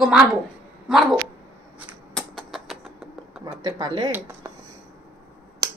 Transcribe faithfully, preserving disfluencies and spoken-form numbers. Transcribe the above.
মারবো মারবো। মারতে পারলে।